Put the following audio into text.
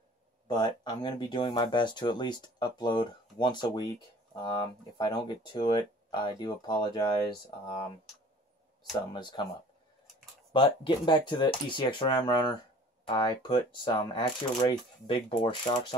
But I'm going to be doing my best to at least upload once a week. If I don't get to it, I do apologize. Something has come up. But getting back to the ECX Ram Runner, I put some Axial Wraith big bore shocks